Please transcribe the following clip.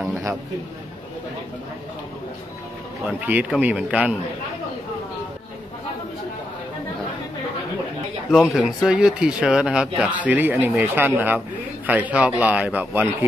นะครับ วันพีซก็มีเหมือนกัน รวมถึงเสื้อยืดทีเชิ้ตนะครับ จากซีรีส์แอนิเมชันนะครับ ใครชอบลายแบบวันพี